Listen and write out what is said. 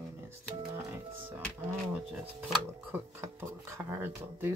Moon is tonight, so I will just pull a quick couple of cards. I'll do